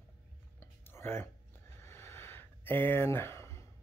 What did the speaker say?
Okay. And